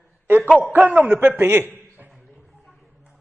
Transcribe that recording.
Et qu'aucun homme ne peut payer.